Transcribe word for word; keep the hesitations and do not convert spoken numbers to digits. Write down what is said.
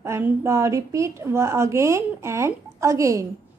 And uh, repeat again and again.